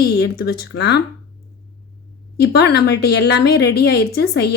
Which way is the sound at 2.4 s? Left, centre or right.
Left.